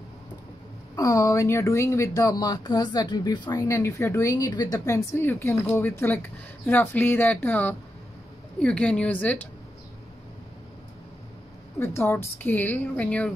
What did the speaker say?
When you're doing with the markers, that will be fine. And if you're doing it with the pencil, you can go with like roughly that you can use it without scale when you're